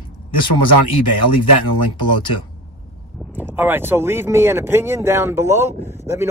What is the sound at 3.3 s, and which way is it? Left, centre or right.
Speech, centre.